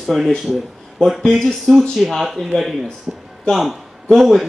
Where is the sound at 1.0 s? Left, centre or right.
Centre.